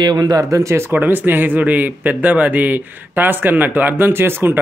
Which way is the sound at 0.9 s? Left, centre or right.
Right.